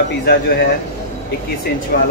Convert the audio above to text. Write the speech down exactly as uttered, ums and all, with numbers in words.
Pizza जो है इक्कीस इंच वाला।